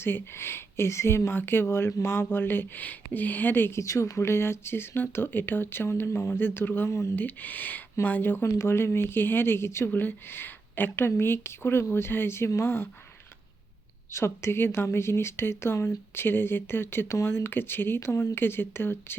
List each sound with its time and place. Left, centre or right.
0.0 s speech: left
3.8 s speech: left
8.4 s speech: left
9.9 s speech: left
14.1 s speech: left